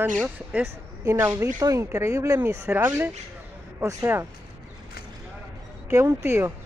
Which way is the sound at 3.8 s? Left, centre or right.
Right.